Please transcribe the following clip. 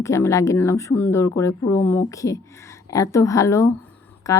আমি লাগিয়ে নিলাম সুন্দর করে পুরো মুখে। এত ভালো।